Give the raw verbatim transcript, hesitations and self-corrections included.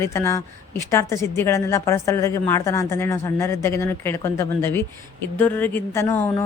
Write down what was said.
ಇಷ್ಟಾರ್ಥ ಸಿದ್ಧಿಗಳನ್ನೆಲ್ಲ ಪರಸ್ಥಳರಿಗೆ ಮಾಡ್ತಾನ ಅಂತಂದೇಳಿ ನಾವು ಸಣ್ಣರಿದ್ದಾಗಿಂದನೂ ಕೇಳ್ಕೊತ ಬಂದವಿ. ಇದ್ದೂರಿಗಿಂತನೂ ಅವನು.